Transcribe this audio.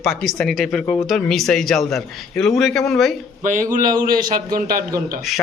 পাকিস্তানি টাইপের কবুতর, মিসাই জালদার। এগুলো উড়ে কেমন ভাই? ভাই এগুলা উড়ে 7 ঘন্টা 8 ঘন্টা।